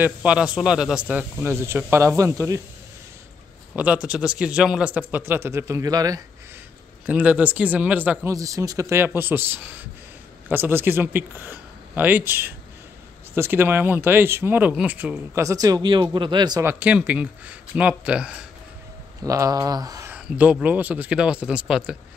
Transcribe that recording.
Parasolare de-astea, cum le zice, paravânturi. Odată ce deschizi geamurile astea pătrate, dreptunghiulare, când le deschizi în mers, dacă nu simți că te ia pe sus. Ca să deschizi un pic aici, să deschide mai mult aici, mă rog, nu știu, ca să-ți iei o gură de aer sau la camping noaptea, la Doblo, să deschideau asta din spate.